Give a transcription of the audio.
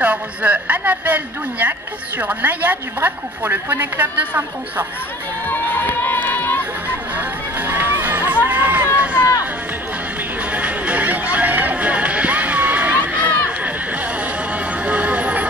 14, Annabelle Dougnac sur Naya du Bracou pour le Poney Club de Saint-Ponsors.